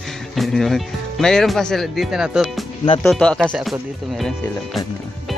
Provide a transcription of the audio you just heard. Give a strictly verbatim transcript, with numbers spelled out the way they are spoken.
Mayroon pa sila dito, natut natutuwa kasi ako dito, meron silang ano.